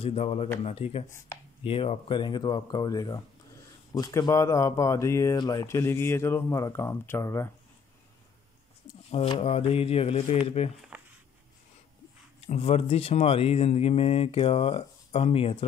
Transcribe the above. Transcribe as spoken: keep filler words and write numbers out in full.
सीधा वाला करना, ठीक है। ये आप करेंगे तो आपका हो जाएगा। उसके बाद आप आ जाइए, लाइट चली गई है, चलो हमारा काम चल रहा है। आ जाइए जी अगले पेज पे। वर्जिश हमारी ज़िंदगी में क्या अहमियत।